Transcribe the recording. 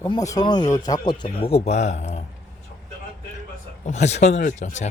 엄마 손으로 자꾸 좀 먹어봐. 엄마 손으로 좀 자꾸.